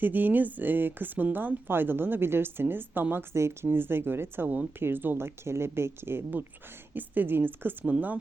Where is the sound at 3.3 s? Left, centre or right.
Right.